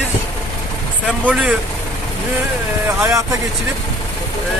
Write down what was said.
Sembolünü hayata geçirip.